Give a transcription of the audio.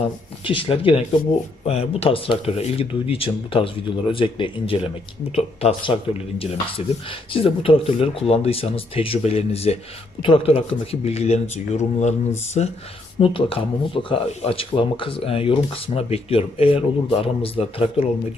Kişiler genellikle bu tarz traktöre ilgi duyduğu için bu tarz videoları özellikle incelemek, bu tarz traktörleri incelemek istedim. Siz de bu traktörleri kullandıysanız tecrübelerinizi, bu traktör hakkındaki bilgilerinizi, yorumlarınızı mutlaka ama mutlaka açıklama yorum kısmına bekliyorum. Eğer olur da aramızda traktör almayı